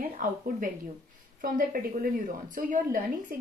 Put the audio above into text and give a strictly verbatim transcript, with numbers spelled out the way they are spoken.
An output value from that particular neuron. So your learning signal.